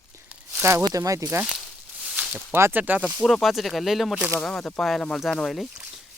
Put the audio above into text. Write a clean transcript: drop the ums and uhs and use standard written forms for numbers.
काय होतं माहिती का? ते पाचट आता पुरं पाचट आहे का, लय लय मोठे बघा. आता पायाला मला जाणवायले.